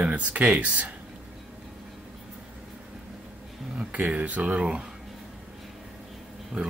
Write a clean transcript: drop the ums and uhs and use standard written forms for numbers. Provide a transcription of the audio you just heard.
In its case. Okay, there's a little